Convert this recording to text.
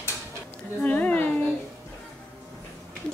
Hi.